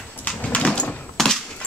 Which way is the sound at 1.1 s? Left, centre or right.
Centre.